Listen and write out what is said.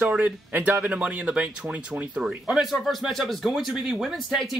Started and dive into Money in the Bank 2023. Alright, so our first matchup is going to be the Women's Tag Team